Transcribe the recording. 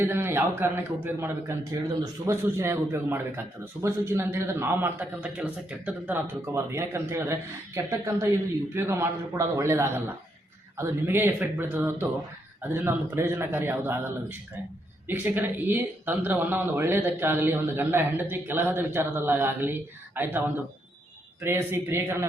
ಇದನ್ನು ಯಾವ ಕಾರಣಕ್ಕೆ ಉಪಯೋಗ ಮಾಡಬೇಕಂತ ಹೇಳಿದ್ರೆ, ಒಂದು ಶುಭ ಸೂಚನೆಯಾಗಿ ಉಪಯೋಗ ಮಾಡಬೇಕಾಗ್ತದೆ. ಶುಭ ಸೂಚನೆ ಅಂತ ಹೇಳಿದ್ರೆ ನಾವು ಮಾಡ್ತಕ್ಕಂಥ ಕೆಲಸ ಕೆಟ್ಟದಂತ ನಾವು ತಿಳ್ಕೊಬಾರ್ದು. ಏನಕ್ಕಂತ ಹೇಳಿದ್ರೆ, ಕೆಟ್ಟಕ್ಕಂತ ಇದು ಉಪಯೋಗ ಮಾಡಿದ್ರು ಕೂಡ ಅದು ಒಳ್ಳೇದಾಗಲ್ಲ, ಅದು ನಿಮಗೆ ಎಫೆಕ್ಟ್ ಬೀಳ್ತದೆ ಹೊರತು ಅದರಿಂದ ಒಂದು ಪ್ರಯೋಜನಕಾರಿ ಯಾವುದೂ ಆಗಲ್ಲ ವೀಕ್ಷಕರೇ. ವೀಕ್ಷಕರೇ, ಈ ತಂತ್ರವನ್ನು ಒಂದು ಒಳ್ಳೆಯದಕ್ಕಾಗಲಿ, ಒಂದು ಗಂಡ ಹೆಂಡತಿ ಕಲಹದ ವಿಚಾರದಲ್ಲಾಗಲಿ, ಆಯಿತಾ, ಒಂದು ಪ್ರೇಯಸಿ ಪ್ರಿಯಕರಣ.